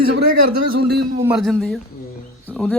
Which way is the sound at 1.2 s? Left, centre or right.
Centre.